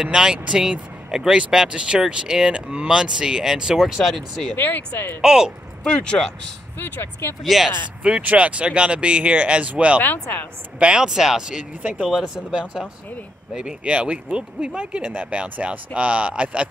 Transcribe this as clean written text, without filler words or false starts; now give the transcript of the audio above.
The 19th at Grace Baptist Church in Muncie. And so we're excited to see you. Very excited. Oh, food trucks. Food trucks, can't forget that. Yes, food trucks are going to be here as well. Bounce house. Bounce house. You think they'll let us in the bounce house? Maybe. Maybe. Yeah, we might get in that bounce house. I